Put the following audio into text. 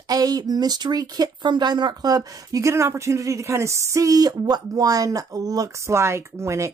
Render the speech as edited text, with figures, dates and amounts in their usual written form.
A mystery kit from Diamond Art Club, you get an opportunity to kind of see what one looks like when it